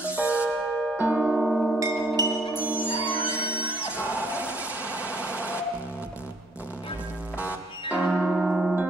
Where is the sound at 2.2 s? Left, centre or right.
Right.